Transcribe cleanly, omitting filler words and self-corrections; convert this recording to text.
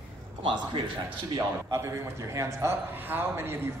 Come on, it's a Creator Shack. It should be all up. Everyone with your hands up. How many of you